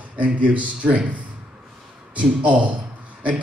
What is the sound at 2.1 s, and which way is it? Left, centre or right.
Speech, right.